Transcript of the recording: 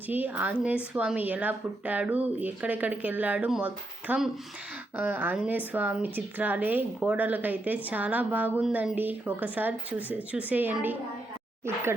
ఆంజనేయ స్వామి ఎలా పుట్టాడు, ఎక్కడెక్కడికి వెళ్ళాడు, మొత్తం ఆంజనేయ స్వామి చిత్రాలే గోడలకైతే చాలా బాగుందండి. ఒకసారి చూసేయండి. ఇక్కడ.